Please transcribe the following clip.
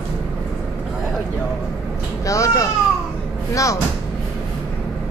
Jojo. No.